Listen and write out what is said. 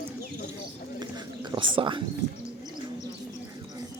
Краса.